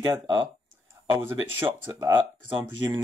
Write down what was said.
Together, I was a bit shocked at that because I'm presuming.